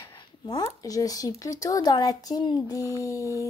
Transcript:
Moi, je suis plutôt dans la team des